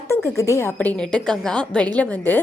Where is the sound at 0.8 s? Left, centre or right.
Left.